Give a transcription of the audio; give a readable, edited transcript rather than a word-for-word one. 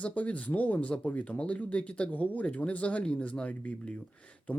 Заповіт з новим заповітом, але люди, які так говорять, вони взагалі не знають Біблію. Тому